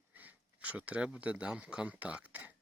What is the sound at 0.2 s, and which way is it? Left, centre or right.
Speech, right.